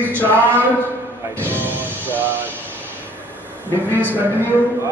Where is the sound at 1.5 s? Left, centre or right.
Right.